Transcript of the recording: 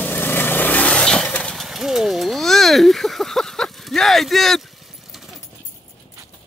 Holy! Yeah, he did!